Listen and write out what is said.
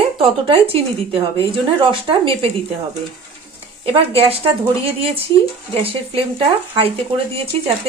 ততটাই চিনি দিতে হবে, এই জন্য রসটা মেপে দিতে হবে। এবার গ্যাসটা ধরিয়ে দিয়েছি, গ্যাসের ফ্লেমটা হাইতে করে দিয়েছি যাতে।